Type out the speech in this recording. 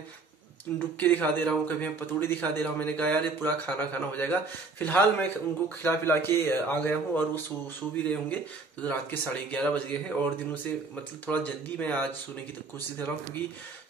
डुबके दिखा दे रहा हूँ, कभी मैं पतोड़ी दिखा दे रहा हूँ। मैंने कहा यार ये पूरा खाना खाना हो जाएगा। फिलहाल मैं उनको खिला पिला के आ गया हूँ और वो सो भी गए होंगे। तो रात के 11:30 बज गए हैं और दिनों से मतलब थोड़ा जल्दी मैं आज सोने की कोशिश कर रहा हूँ, क्योंकि।